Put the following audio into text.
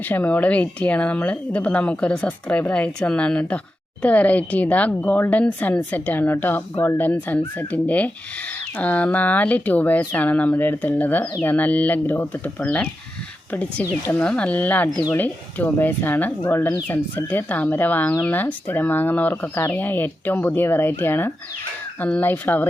ക്ഷമയോടെ വെയിറ്റ് ചെയ്യണം നമ്മൾ. ഇതിപ്പോൾ നമുക്കൊരു സബ്സ്ക്രൈബർ അയച്ചു തന്നാണ് കേട്ടോ. അടുത്ത വെറൈറ്റി ഇതാ ഗോൾഡൻ സൺസെറ്റ് ആണ് കേട്ടോ. ഗോൾഡൻ സൺസെറ്റിന്റെ 4 ട്യൂബേഴ്സാണ് നമ്മുടെ അടുത്തുള്ളത്. ഇതാ നല്ല ഗ്രോത്ത് ടിപ്പുള്ള പിടിച്ച് കിട്ടുന്ന നല്ല അടിപൊളി ട്യൂബേഴ്സാണ് ഗോൾഡൻ സൺസെറ്റ്. താമര വാങ്ങുന്ന സ്ഥിരം വാങ്ങുന്നവർക്കൊക്കെ അറിയാം, ഏറ്റവും പുതിയ വെറൈറ്റിയാണ്. നന്നായി ഫ്ലവർ.